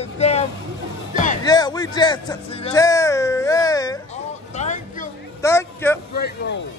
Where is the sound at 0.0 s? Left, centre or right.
Left.